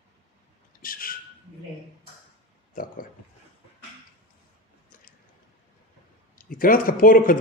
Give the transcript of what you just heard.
Tako je. I kratka poruka.